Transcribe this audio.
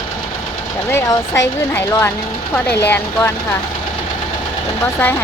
ก็เลยเอาใส่ขึ้นให้ล้อหนึ่งพอได้แลนก่อนค่ะ เพิ่นบ่ใส่ให้